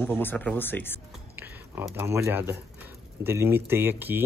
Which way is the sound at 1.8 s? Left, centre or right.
Centre.